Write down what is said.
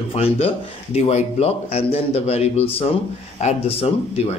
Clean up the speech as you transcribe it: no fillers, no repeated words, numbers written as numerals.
Find the divide block and then the variable sum, add the sum, divide.